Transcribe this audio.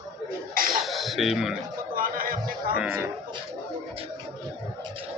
Same a nih.